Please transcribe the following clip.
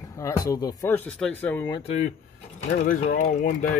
All right, so the first estate sale we went to, remember these are all one day.